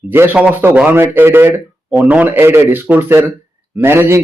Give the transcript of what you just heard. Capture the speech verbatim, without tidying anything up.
যে সমস্ত government aided ও নন aided স্কুলসের managing.